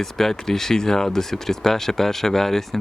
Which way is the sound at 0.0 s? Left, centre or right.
Centre.